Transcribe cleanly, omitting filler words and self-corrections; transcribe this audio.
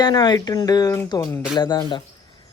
ആയിട്ടുണ്ട് എന്ന് തോന്നുന്നുണ്ടല്ലേ. അതാണ്ട.